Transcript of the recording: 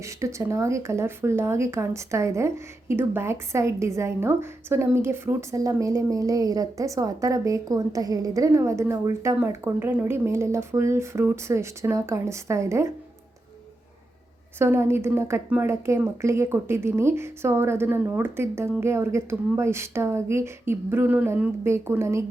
ಎಷ್ಟು ಚೆನ್ನಾಗಿ ಕಲರ್ಫುಲ್ಲಾಗಿ ಕಾಣಿಸ್ತಾ ಇದೆ. ಇದು back side design. So ನಮಗೆ ಫ್ರೂಟ್ಸ್ ಎಲ್ಲ ಮೇಲೆ ಮೇಲೆ ಇರುತ್ತೆ. ಸೊ ಆ ಥರ ಬೇಕು ಅಂತ ಹೇಳಿದರೆ ನಾವು ಅದನ್ನು ಉಲ್ಟಾ ಮಾಡಿಕೊಂಡ್ರೆ ನೋಡಿ, ಮೇಲೆಲ್ಲ ಫುಲ್ ಫ್ರೂಟ್ಸು ಎಷ್ಟು ಚೆನ್ನಾಗಿ ಕಾಣಿಸ್ತಾ ಇದೆ. ಸೊ ನಾನು ಇದನ್ನು ಕಟ್ ಮಾಡೋಕ್ಕೆ ಮಕ್ಕಳಿಗೆ ಕೊಟ್ಟಿದ್ದೀನಿ. ಸೊ ಅವ್ರು ಅದನ್ನು ನೋಡ್ತಿದ್ದಂಗೆ ಅವ್ರಿಗೆ ತುಂಬ ಇಷ್ಟ ಆಗಿ ಇಬ್ಬರೂ ನನಗೆ ಬೇಕು, ನನಗೆ.